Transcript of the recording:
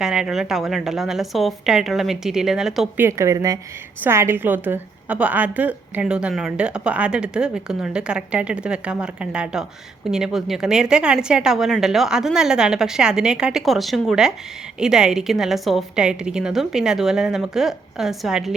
വെക്കാനായിട്ടുള്ള ടവലുണ്ടല്ലോ, നല്ല സോഫ്റ്റായിട്ടുള്ള മെറ്റീരിയൽ, നല്ല തൊപ്പിയൊക്കെ വരുന്ന സ്വാഡിൽ ക്ലോത്ത്. അപ്പോൾ അത് 2-3 എണ്ണം ഉണ്ട്. അപ്പോൾ അതെടുത്ത് വെക്കുന്നുണ്ട്. കറക്റ്റായിട്ട് എടുത്ത് വെക്കാൻ മറക്കണ്ട കേട്ടോ, കുഞ്ഞിനെ പൊതിഞ്ഞ് വെക്കാൻ. നേരത്തെ കാണിച്ച ആ ടവലുണ്ടല്ലോ, അത് നല്ലതാണ്. പക്ഷേ അതിനെക്കാട്ടി കുറച്ചും കൂടെ ഇതായിരിക്കും നല്ല സോഫ്റ്റായിട്ടിരിക്കുന്നതും. പിന്നെ അതുപോലെ തന്നെ നമുക്ക് സ്വാഡിൽ.